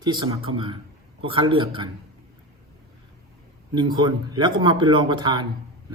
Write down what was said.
ที่สมัครเข้ามา ก็คัดเลือกกัน หนึ่งคนแล้วก็มาเป็นรองประธาน